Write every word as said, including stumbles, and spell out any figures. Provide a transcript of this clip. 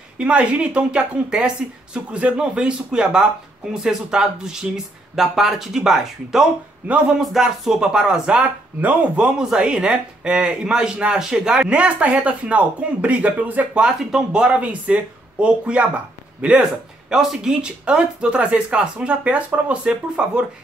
Imagina então o que acontece se o Cruzeiro não vence o Cuiabá com os resultados dos times da parte de baixo. Então, não vamos dar sopa para o azar, não vamos aí, né, é, imaginar chegar nesta reta final com briga pelo Z quatro, então bora vencer o Cuiabá, beleza? É o seguinte, antes de eu trazer a escalação, já peço para você, por favor,